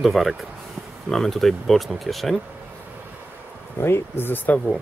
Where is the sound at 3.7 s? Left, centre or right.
Left.